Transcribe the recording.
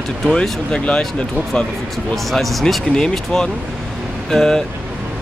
Durch und dergleichen. Der Druck war einfach viel zu groß. Das heißt, es ist nicht genehmigt worden.